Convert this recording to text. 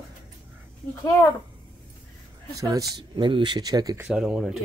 You can. So maybe we should check it because I don't want it to.